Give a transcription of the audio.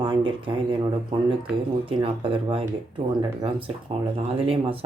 வாங்கியிருக்கேன். இது என்னோடய பொண்ணுக்கு 140 ரூபா. இது 200 கிராம்ஸ் இருக்கும், அவ்வளோதான். அதுலேயே மசாலா.